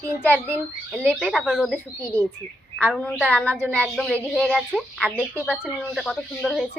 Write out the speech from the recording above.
3-4 দিন লেপে তারপর রোদে শুকিয়ে নিয়েছি। আর উনুনটা রান্নার জন্য একদম রেডি হয়ে গেছে। আর দেখতেই পাচ্ছেন উনুনটা কত সুন্দর হয়েছে।